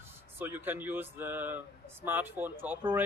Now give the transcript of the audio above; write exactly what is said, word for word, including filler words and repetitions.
So you can use the smartphone to operate.